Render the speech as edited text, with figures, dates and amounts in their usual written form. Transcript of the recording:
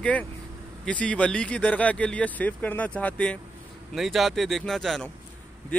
के किसी वली की दरगाह के लिए सेव करना चाहते हैं नहीं चाहते, देखना चाह रहा हूँ।